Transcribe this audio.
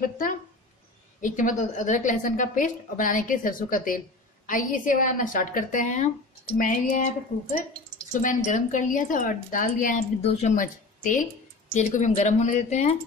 पत्ता, 1 चम्मच अदरक लहसुन का पेस्ट और बनाने के लिए सरसों का तेल। आइए इसे बनाना स्टार्ट करते हैं हम। तो मैंने लिया यहाँ पे कुकर, इसको मैंने गर्म कर लिया था और डाल दिया यहाँ पे 2 चम्मच तेल। तेल को भी हम गर्म होने देते हैं।